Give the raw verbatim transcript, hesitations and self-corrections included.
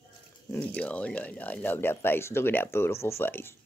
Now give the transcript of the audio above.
Yeah, I love that face. Look at that beautiful face.